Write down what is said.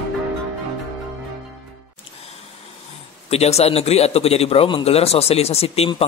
Kejaksaan Negeri atau Kejari Berau menggelar sosialisasi tim.